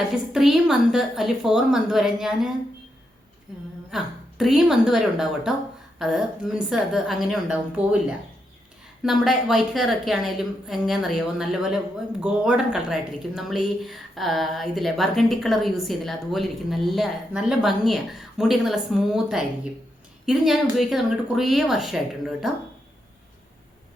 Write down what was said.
At least 3 month അല്ലെങ്കിൽ 4 month വരെ ഞാൻ 3 മന്ത് വരെ ഉണ്ടാവും കേട്ടോ. അത് മീൻസ് അത് അങ്ങനെ ഉണ്ടാവും, പോവില്ല. നമ്മുടെ വൈറ്റ് ഹെയർ ഒക്കെ ആണെങ്കിലും എങ്ങനെയാണെന്നറിയാമോ, നല്ലപോലെ ഗോൾഡൻ കളറായിട്ടിരിക്കും. നമ്മൾ ഈ ഇതിലെ burgundy colour use ചെയ്യുന്നില്ല, അതുപോലെ ഇരിക്കും. നല്ല നല്ല ഭംഗിയാണ്, മുടിയൊക്കെ നല്ല സ്മൂത്തായിരിക്കും. ഇത് ഞാൻ ഉപയോഗിക്കാൻ തുടങ്ങിയിട്ട് കുറേ വർഷമായിട്ടുണ്ട് കേട്ടോ.